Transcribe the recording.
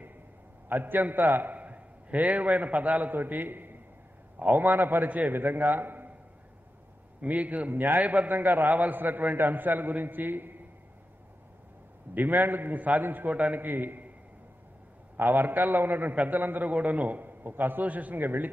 అత్యంత హేయమైన పదాలతోటి అవమానపరిచే విధంగా మీకు న్యాయబద్ధంగా రావాల్సినటువంటి అంశాల గురించి డిమాండ్ సాధించుకోవటానికి ఆ వర్గాల్లో ఉన్నటువంటి పెద్దలందరూ కూడాను ఒక అసోసియేషన్గా వెళ్ళి.